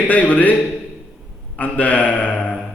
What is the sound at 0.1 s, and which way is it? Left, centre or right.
Speech, left.